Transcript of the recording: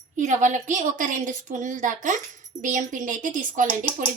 ఈ రవ్వలకి ఒక 2 స్పూన్ల దాకా బియ్యం పిండి అయితే తీసుకోవాలండి. పొడి.